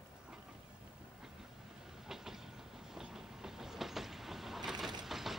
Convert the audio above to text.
(no speech)